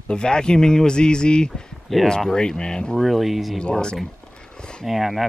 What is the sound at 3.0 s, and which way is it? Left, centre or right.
Speech, centre.